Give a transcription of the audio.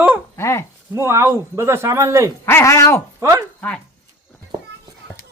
હે. હું આવું બધો સામાન લઈ. હા હા, આવો. હો. હા.